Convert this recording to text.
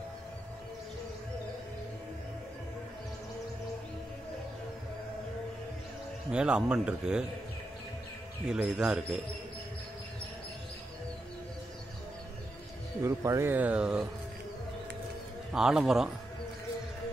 மேலே அம்மன் இருக்குது, இதில் இதுதான் இருக்குது. ஒரு பழைய ஆலமரம்.